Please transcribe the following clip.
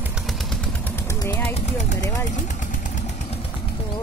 मैं आई थी और गरेवाल जी। तो।